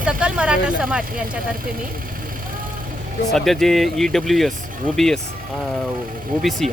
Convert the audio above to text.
सकल मराठा समाज यांच्यातर्फे मी सध्या जे EWS, OBS, OBC.